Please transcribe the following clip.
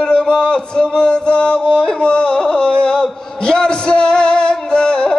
Atımı da koymayam, yar senden.